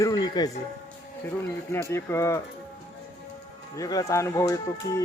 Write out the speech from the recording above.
फिरून विकायचं. फिरून विकण्यात एक वेगळाच अनुभव येतो की.